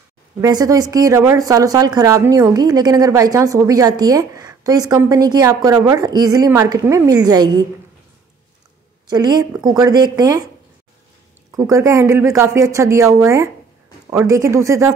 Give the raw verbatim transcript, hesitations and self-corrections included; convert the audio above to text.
वैसे तो इसकी रबड़ सालों साल ख़राब नहीं होगी, लेकिन अगर बाई चांस हो भी जाती है तो इस कंपनी की आपको रबड़ ईजिली मार्केट में मिल जाएगी। चलिए कुकर देखते हैं। कुकर का हैंडल भी काफ़ी अच्छा दिया हुआ है और देखिए दूसरी तरफ।